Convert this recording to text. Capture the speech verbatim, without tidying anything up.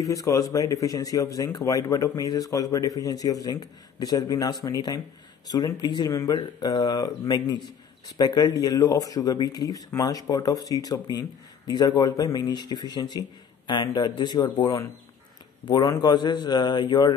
Is caused by deficiency of zinc. White bud of maize is caused by deficiency of zinc. This has been asked many times. Student, please remember uh, manganese. Speckled yellow of sugar beet leaves, marsh pot of seeds of bean. These are caused by manganese deficiency. And uh, this your boron. Boron causes uh, your